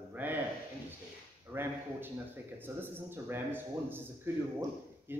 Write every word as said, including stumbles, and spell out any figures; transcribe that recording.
Ram, interesting. A ram caught in a thicket. So this isn't a ram's horn, this is a kudu horn. He